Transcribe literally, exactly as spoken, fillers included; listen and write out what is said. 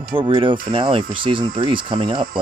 Horrorito finale for season three is coming up.